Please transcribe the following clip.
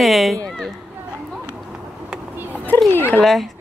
Hej. Tre. Kolla.